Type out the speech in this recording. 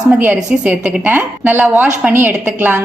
பாஸ்மதி அரிசி சேர்த்துக்கிட்டேன். நல்லா வாஷ் பண்ணி எடுத்துக்கலாங்க.